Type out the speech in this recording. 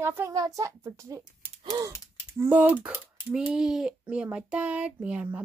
I think that's it for today. Mug! Me and my dad, me and my